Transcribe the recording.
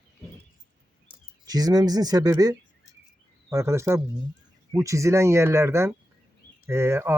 Çizmemizin sebebi arkadaşlar, bu çizilen yerlerden.